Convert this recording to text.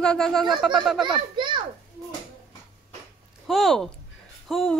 Go, go, go, go, up, up, up, up, up. Go. Who? Who?